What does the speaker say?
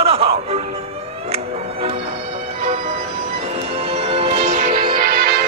Hub.